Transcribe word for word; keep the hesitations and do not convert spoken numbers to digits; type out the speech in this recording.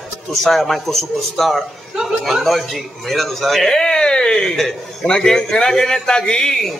Tú sabes, Maicol Superstar, con el Norgi. Mira, tú sabes. ¡Ey! Mira quién, mira quién está aquí.